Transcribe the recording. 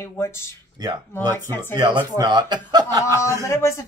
Which, yeah, well, I can't say let's not. But it was a